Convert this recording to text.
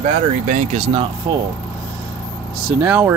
Battery bank is not full. So now we're